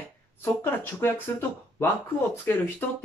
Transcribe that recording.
そこから直訳すると、枠をつける人って。